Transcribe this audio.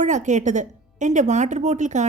അപ്പോഴാ കേട്ടത് എന്റെ വാട്ടർ ബോട്ടിൽ.